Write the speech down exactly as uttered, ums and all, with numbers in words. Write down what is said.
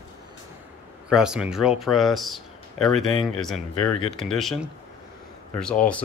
Craftsman drill press. Everything is in very good condition. There's also